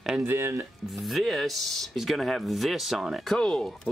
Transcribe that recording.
And then this is going to have this on it. Cool.